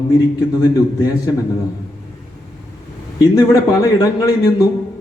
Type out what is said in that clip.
വന്നിരിക്കുന്നതിന്റെ ഉദ്ദേശം എന്നതാണ്. ഇന്നിവിടെ പലയിടങ്ങളിൽ നിന്നും